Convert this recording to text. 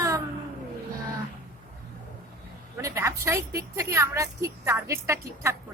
মানে ব্যবসায়িক দিক থেকে আমরা ঠিক টার্গেটটা ঠিকঠাক।